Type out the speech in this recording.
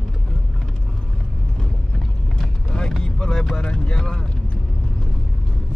Lagi pelebaran jalan.